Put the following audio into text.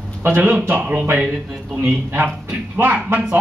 เราจะเริ่มเจาะลงไปตรงนี้นะครับ ว่ามัน